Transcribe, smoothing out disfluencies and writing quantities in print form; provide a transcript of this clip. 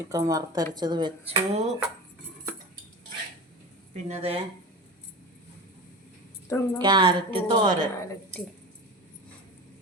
Chicken വറുത്തരച്ചത് വെച്ചു. പിന്നെ carrot തോരൻ. Carrot.